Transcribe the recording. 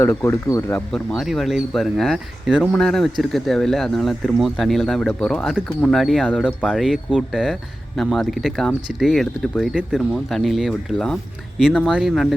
அதோட கொடுக்கு ஒரு ரப்பர் மாதிரி வளையல் பாருங்கள். இதை ரொம்ப நேரம் வச்சுருக்க தேவையில்லை, அதனால் திரும்பவும் தண்ணியில் தான் விட போகிறோம். அதுக்கு முன்னாடி அதோட பழைய கூட்டை நம்ம அதுக்கிட்ட காமிச்சிட்டு எடுத்துகிட்டு போயிட்டு திரும்பவும் தண்ணியிலேயே விட்டுடலாம். இந்த மாதிரி நண்டு.